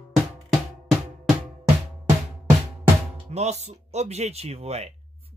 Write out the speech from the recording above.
Nosso objetivo é